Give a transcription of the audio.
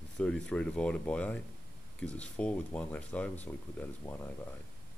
And 33 divided by 8 gives us 4 with 1 left over, so we put that as 1 over 8.